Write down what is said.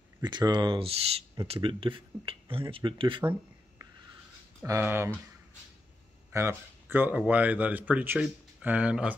Because it's a bit different. I think it's a bit different. And I've got a way that is pretty cheap, and I